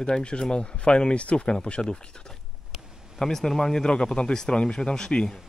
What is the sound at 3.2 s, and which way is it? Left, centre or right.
Speech, centre.